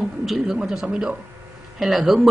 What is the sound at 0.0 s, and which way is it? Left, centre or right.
A man's voice, centre.